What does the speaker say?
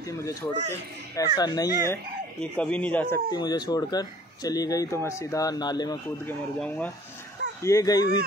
थी मुझे छोड़ के, ऐसा नहीं है, ये कभी नहीं जा सकती मुझे छोड़कर। चली गई तो मैं सीधा नाले में कूद के मर जाऊंगा। ये गई हुई।